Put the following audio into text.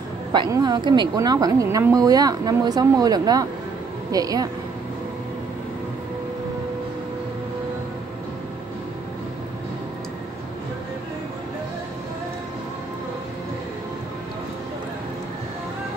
Khoảng cái miệt của nó khoảng chừng 50 á, 50 60 lần đó. Vậy á.